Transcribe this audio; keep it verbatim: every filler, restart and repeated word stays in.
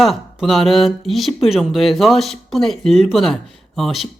분할은 이십 불 정도에서 십분의 일 분할, 어, 십.